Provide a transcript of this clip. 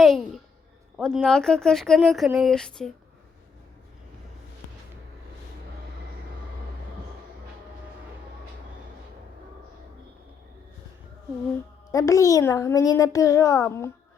Ей, одна какашка на книжці. Та блін, а мені на піжаму.